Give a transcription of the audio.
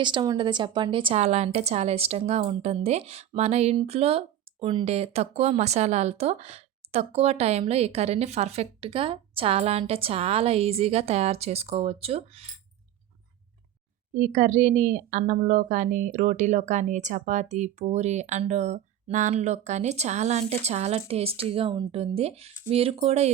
ఇష్టం ఉండదు చెప్పండి? చాలా అంటే చాలా ఇష్టంగా ఉంటుంది. మన ఇంట్లో ఉండే తక్కువ మసాలాలతో తక్కువ టైంలో ఈ కర్రీని పర్ఫెక్ట్గా చాలా అంటే చాలా ఈజీగా తయారు చేసుకోవచ్చు. ఈ కర్రీని అన్నంలో కానీ, రోటీలో కానీ, చపాతీ, పూరి అండ్ నాన్లో కానీ చాలా అంటే చాలా టేస్టీగా ఉంటుంది. మీరు కూడా.